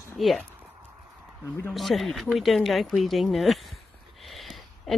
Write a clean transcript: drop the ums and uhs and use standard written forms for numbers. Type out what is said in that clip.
Yeah. And we don't like weeding. We don't like weeding, no.